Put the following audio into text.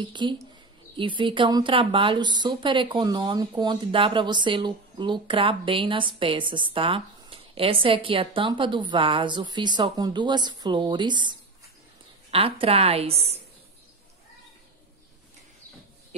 E fica um trabalho super econômico, onde dá pra você lucrar bem nas peças, tá? Essa é aqui a tampa do vaso, fiz só com duas flores. Atrás,